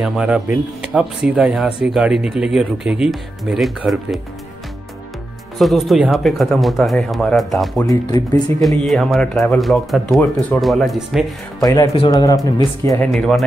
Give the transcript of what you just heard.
हमारा बिल। अब सीधा यहाँ से गाड़ी निकलेगी और रुकेगी मेरे घर पे। सो दोस्तों यहाँ पे ख़त्म होता है हमारा दापोली ट्रिप। बेसिकली ये हमारा ट्रैवल व्लॉग था 2 एपिसोड वाला, जिसमें पहला एपिसोड अगर आपने मिस किया है निर्वाणा।